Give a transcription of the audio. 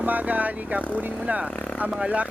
Umaga, halika, kunin mo na ang mga lucky